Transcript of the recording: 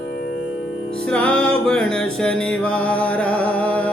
Shravana ಶನಿವಾರ.